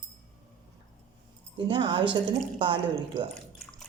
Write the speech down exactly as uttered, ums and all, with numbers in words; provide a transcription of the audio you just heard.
പിന്നെ ആവശ്യത്തിന് പാലൊഴിക്കുക.